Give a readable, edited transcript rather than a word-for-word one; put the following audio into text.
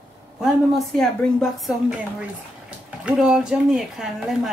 Why mi must seh I bring back some memories. Good old Jamaican lemon.